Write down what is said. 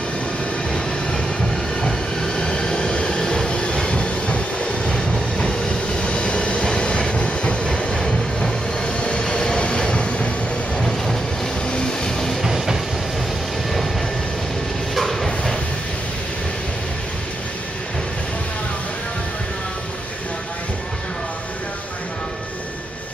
この車は扉が閉まります。ご注意ください。この車は扉が閉まります。